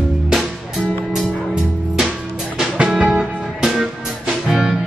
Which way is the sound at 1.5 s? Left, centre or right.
Centre.